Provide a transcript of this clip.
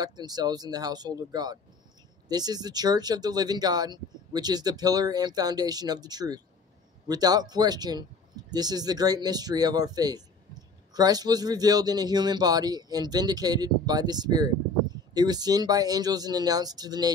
Themselves in the household of God. This is the church of the living God, which is the pillar and foundation of the truth. Without question, this is the great mystery of our faith. Christ was revealed in a human body and vindicated by the Spirit. He was seen by angels and announced to the nations.